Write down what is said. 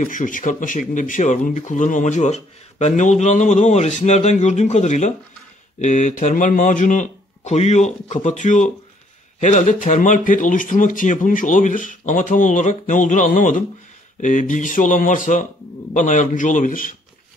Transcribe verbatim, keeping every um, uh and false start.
Yapışıyor. Çıkartma şeklinde bir şey var. Bunun bir kullanım amacı var. Ben ne olduğunu anlamadım ama resimlerden gördüğüm kadarıyla e, termal macunu koyuyor, kapatıyor. Herhalde termal ped oluşturmak için yapılmış olabilir. Ama tam olarak ne olduğunu anlamadım. E, bilgisi olan varsa bana yardımcı olabilir.